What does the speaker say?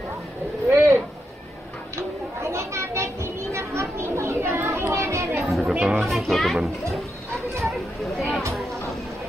Ang bigat na sa taban.